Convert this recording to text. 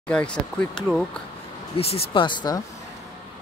Guys, a quick look. This is pasta.